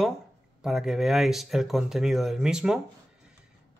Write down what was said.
Para que veáis el contenido del mismo.